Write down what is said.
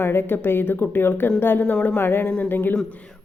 മഴയൊക്കെ പെയ്ത് കുട്ടികൾക്ക് എന്തായാലും നമ്മൾ മഴയാണെന്നുണ്ടെങ്കിലും.